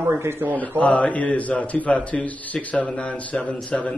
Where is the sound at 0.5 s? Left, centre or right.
Left.